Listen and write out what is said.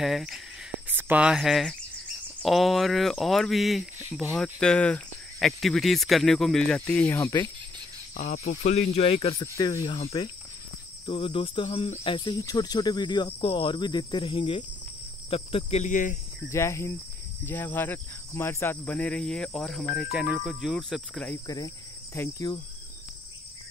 है, स्पा है और भी बहुत एक्टिविटीज़ करने को मिल जाती है यहाँ पे। आप फुल एंजॉय कर सकते हो यहाँ पे। तो दोस्तों हम ऐसे ही छोटे छोटे वीडियो आपको और भी देते रहेंगे। तब तक के लिए जय हिंद, जय भारत। हमारे साथ बने रहिए और हमारे चैनल को ज़रूर सब्सक्राइब करें। Thank you.